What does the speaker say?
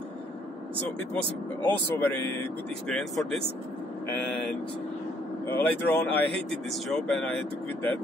So it was also very good experience for this. And later on I hated this job and I had to quit that.